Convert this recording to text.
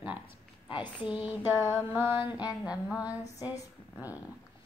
Night. I see the moon and the moon sees me.